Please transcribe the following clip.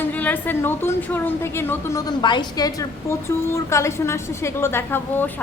জুয়েলার্সের নতুন শোরুম থেকে নতুন নতুন 22 ক্যারেটের প্রচুর কালেকশন আসছে, সেগুলো দেখাবো।